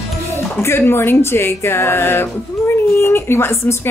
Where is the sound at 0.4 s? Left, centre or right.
Left.